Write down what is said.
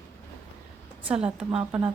चला तर मग आपण.